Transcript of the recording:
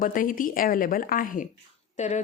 ती अवेलेबल आहे. तर.